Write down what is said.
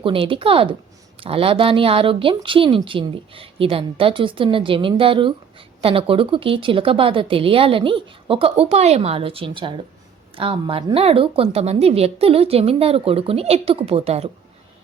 కునేది కాదు. అలా దాని ఆరోగ్యం క్షీణించింది. ఇదంతా చూస్తున్న జమీందారు తన కొడుకుకి చిలుక బాధ తెలియాలని ఒక ఉపాయం ఆలోచించాడు. ఆ మర్నాడు కొంతమంది వ్యక్తులు జమీందారు కొడుకుని ఎత్తుకుపోతారు.